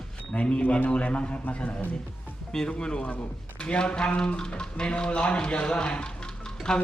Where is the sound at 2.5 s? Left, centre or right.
Centre.